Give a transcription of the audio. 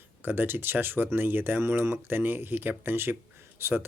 कदाचित शाश्वत नाही आहे. त्यामुळं मग त्याने ही कॅप्टनशिप स्वतः.